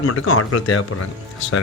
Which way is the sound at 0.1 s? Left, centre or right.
Left.